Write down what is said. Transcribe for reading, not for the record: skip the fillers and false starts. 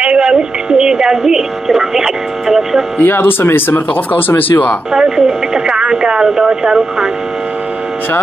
Waa Miska Siciid Cabdi. Yaad u samaysay marka? Qofkaa u samaysay yuu ahaa? Caanka la dhaho Shahrukh Khan.